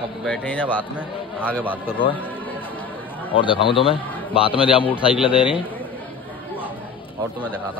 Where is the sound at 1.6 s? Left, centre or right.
Centre.